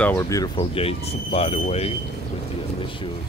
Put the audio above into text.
Our beautiful gates, by the way, with the initials.